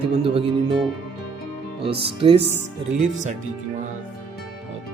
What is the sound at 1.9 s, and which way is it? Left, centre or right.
Speech, centre.